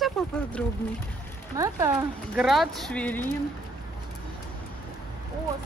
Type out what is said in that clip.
Поподробнее. Ну, это град Шверин. О,